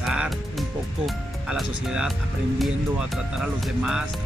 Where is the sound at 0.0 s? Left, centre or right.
Centre.